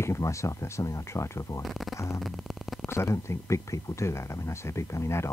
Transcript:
For myself, that's something I try to avoid, because I don't think big people do that. I mean, I say big, I mean adults.